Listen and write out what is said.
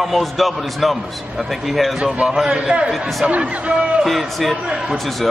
Almost doubled his numbers. I think he has over 150 something kids here, which is